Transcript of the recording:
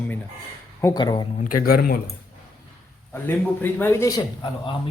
મમ્મીને શું કરવાનું? અને કે ગરમો લો. આ લીંબુ ફ્રીજમાં આવી જશે ને. હાલો આ.